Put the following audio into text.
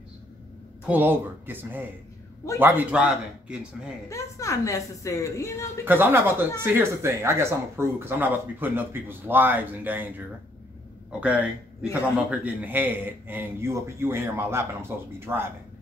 Pull over, get some head. Well, why be driving, getting some head? That's not necessary, you know. Because I'm not about to see. Here's the thing. I guess I'm approved because I'm not about to be putting other people's lives in danger. Okay? Because I'm up here getting head and you in here in my lap and I'm supposed to be driving.